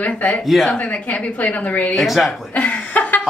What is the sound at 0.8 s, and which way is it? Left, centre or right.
A woman's voice, left.